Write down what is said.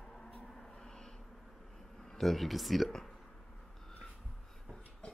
Don't know if you can see that.